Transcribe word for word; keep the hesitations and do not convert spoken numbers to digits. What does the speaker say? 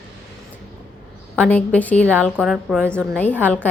অনেক বেশি লাল করার প্রয়োজন নাই, হালকা।